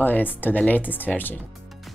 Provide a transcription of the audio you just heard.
OS to the latest version.